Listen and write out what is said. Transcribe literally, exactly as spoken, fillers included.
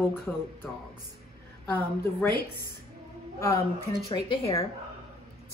Coat dogs. Um, the rakes um, penetrate the hair.